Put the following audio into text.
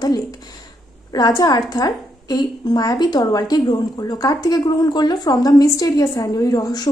The lake. রাজা Arthur এই মায়াবী তরোয়ালটি গ্রহণ করলো। কার থেকে গ্রহণ করলো? From the mysterious hand, ওই রহস্য।